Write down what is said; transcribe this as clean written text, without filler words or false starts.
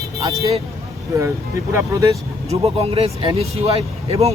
আজকে ত্রিপুরা প্রদেশ যুব কংগ্রেস, NSUI এবং